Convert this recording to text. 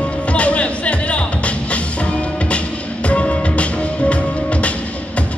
Flow rap, set it up.